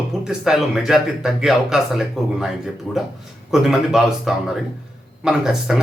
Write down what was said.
పూర్తి స్థాయిలో మెజార్టీ తగ్గే అవకాశాలు ఎక్కువగా ఉన్నాయని చెప్పి కూడా కొద్దిమంది భావిస్తూ ఉన్నారని మనం ఖచ్చితంగా.